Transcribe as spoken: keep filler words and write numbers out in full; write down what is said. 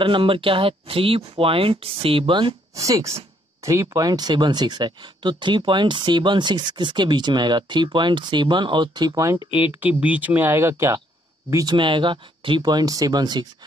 Number क्या है, three point seven six, three point seven six है। तो three point seven six किसके बीच में आएगा, three point seven और three point eight के बीच में आएगा। क्या बीच में आएगा, three point seven six.